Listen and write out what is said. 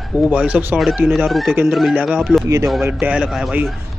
वो भाई सब 3500 रुपये के अंदर मिल जाएगा आप लोग। ये देखो भाई डेल का है भाई।